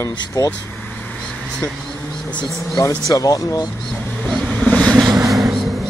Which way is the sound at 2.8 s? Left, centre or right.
Left.